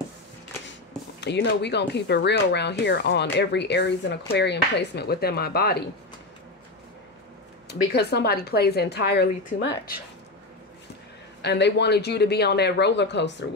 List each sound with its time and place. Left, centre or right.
1.2 s speech: left
7.9 s speech: left
11.4 s speech: left